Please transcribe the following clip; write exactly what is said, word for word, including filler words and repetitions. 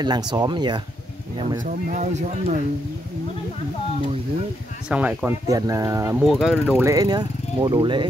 Làng xóm nhỉ? Làng xóm hai xóm này mời hết. Xong lại còn tiền uh, mua các đồ lễ nữa, mua đồ lễ.